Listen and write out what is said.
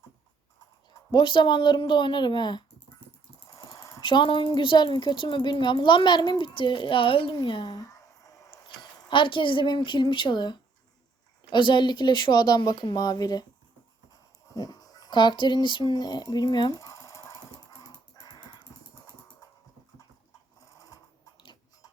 Boş zamanlarımda oynarım he. Şu an oyun güzel mi kötü mü bilmiyorum. Lan mermim bitti. Ya öldüm ya. Herkes de benim killimi çalıyor. Özellikle şu adam, bakın mavili. Karakterin ismini bilmiyorum.